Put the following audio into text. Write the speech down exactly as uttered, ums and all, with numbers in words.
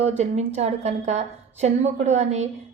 జన్మించాడు కనుక షణ్ముఖుడు అని.